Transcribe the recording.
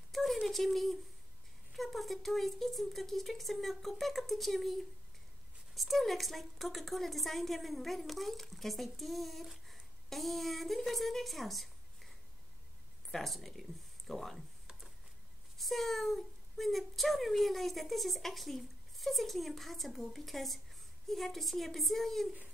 Go down the chimney, drop off the toys, eat some cookies, drink some milk, go back up the chimney. Still looks like Coca-Cola designed him in red and white, because they did. And then he goes to the next house. Fascinating. Go on. So, when the children realize that this is actually physically impossible because you'd have to see a bazillion